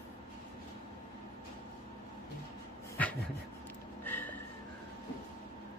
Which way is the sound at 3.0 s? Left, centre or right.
Centre.